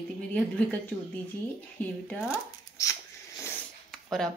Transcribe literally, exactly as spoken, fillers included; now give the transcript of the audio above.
मेरी अद्विका चोदी जी, ये बेटा। और आप।